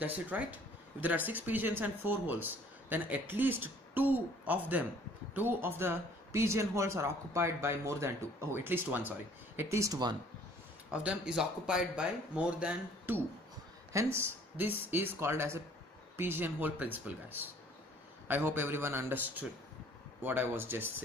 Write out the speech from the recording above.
That's it, right? If there are 6 pigeons and 4 holes, then at least two of them, two of the pigeon holes are occupied by more than two. Oh, at least one, sorry. At least one of them is occupied by more than two. Hence, this is called as a pigeonhole principle, guys. I hope everyone understood what I was just saying.